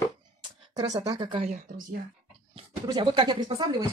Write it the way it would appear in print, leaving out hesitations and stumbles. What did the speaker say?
Красота какая, друзья. Друзья, вот как я приспосабливаюсь.